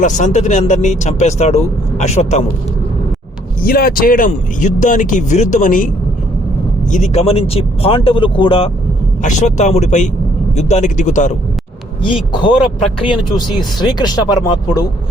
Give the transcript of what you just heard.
సంతతిని అందరినీ చంపేస్తాడు అశ్వత్థాముడు. ఇలా చేయడం యుద్ధానికి విరుద్ధమని ఇది గమనించి పాండవులు కూడా అశ్వత్థాముడిపై యుద్ధానికి దిగుతారు. ఈ ఘోర ప్రక్రియను చూసి శ్రీకృష్ణ పరమాత్ముడు